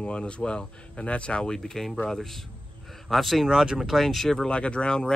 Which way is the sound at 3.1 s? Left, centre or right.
Centre.